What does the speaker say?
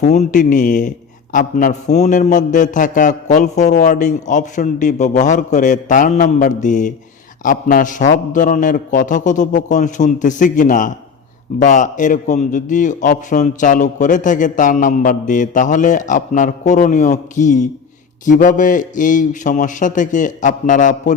ফোনটি নিয়ে আপনার ফোনের মধ্যে থাকা কল ফরওয়ার্ডিং অপশনটি ব্যবহার করে তার নাম্বার দিয়ে আপনার সব ধরনের কথোপকথন শুনতেছে কিনা, বা এরকম যদি অপশন চালু করে থাকে তার নাম্বার দিয়ে, তাহলে আপনার করণীয় কি, কিভাবে এই সমস্যা থেকে আপনারা।